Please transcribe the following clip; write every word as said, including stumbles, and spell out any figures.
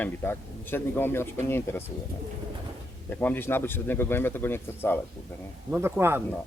Tak? Średni gołąb mnie na przykład nie interesuje. Nie? Jak mam gdzieś nabyć średniego gołębia, to go nie chcę wcale, kurde, nie? No dokładnie. No.